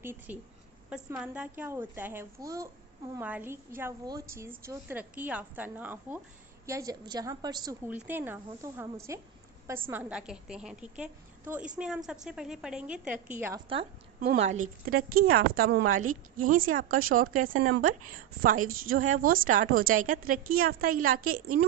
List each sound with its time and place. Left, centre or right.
0.0 s a woman's voice: centre
14.4 s a woman's voice: right